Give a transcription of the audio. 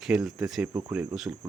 খেলতেছে পুকুরে গোসল।